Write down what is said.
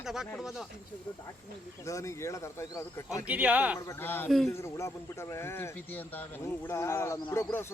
ನನಗೆ ಹೇಳೋದ್ ಅರ್ಥ ಆಯ್ತಿಲ್ಲ, ಅದು ಕಟ್ ಮಾಡ್ಬೇಕಣ್ಣ. ಹುಳ ಬಂದ್ಬಿಟ್ಟವೆ. ಪಿತಿ ಅಂತ. ಹುಳ ಬಿಡು ಬಿಡು.